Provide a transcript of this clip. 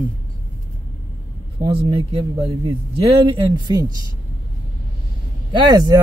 Phones make everybody busy. Jerry and Finch. Guys,